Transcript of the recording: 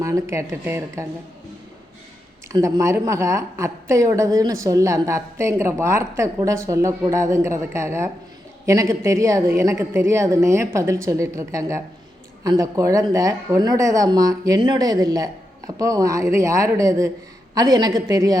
கேட்டுகிட்டே இருக்காங்க. அந்த மருமக அத்தையோடதுன்னு சொல்ல, அந்த அத்தைங்கிற வார்த்தை கூட சொல்லக்கூடாதுங்கிறதுக்காக எனக்கு தெரியாது எனக்கு தெரியாதுன்னே பதில் சொல்லிகிட்ருக்காங்க. அந்த குழந்த உன்னுடையதாம்மா, என்னுடையது இல்லை. அப்போ இது யாருடையது? அது எனக்கு தெரியாது.